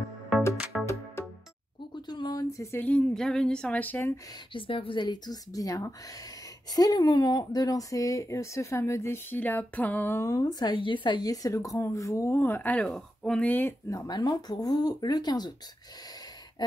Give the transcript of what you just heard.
Coucou tout le monde, c'est Céline, bienvenue sur ma chaîne, j'espère que vous allez tous bien. C'est le moment de lancer ce fameux défi lapin, ça y est, c'est le grand jour. Alors, on est normalement pour vous le 15 août.